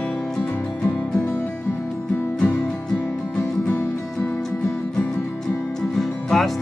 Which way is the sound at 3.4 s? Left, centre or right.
Left.